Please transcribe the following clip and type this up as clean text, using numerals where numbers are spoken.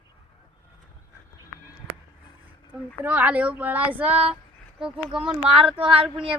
તો મિત્રો, હાલ એવું બળાય છે તો કોક અમને માર તો હાલ, પણ યાર.